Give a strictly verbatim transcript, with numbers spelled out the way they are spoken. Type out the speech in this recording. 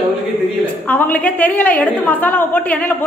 அவங்களுக்கே தெரியல. அவங்களுக்கே தெரியல. எடுத்து மசாலாவை போட்டு எண்ணெயில.